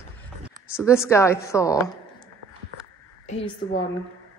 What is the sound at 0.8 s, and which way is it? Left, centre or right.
A woman's voice, centre.